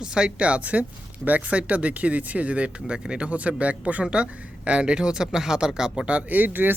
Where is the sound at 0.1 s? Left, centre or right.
Centre.